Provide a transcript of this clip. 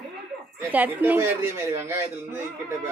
சட்னி. கிட்ட போய் மாதிரி வெங்காயத்துல இருந்து கிட்ட போய்.